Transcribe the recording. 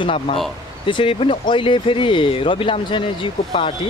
चुनावमा। त्यसरी पनि अहिले फेरि रवि लामिछानेज्यूको पार्टी।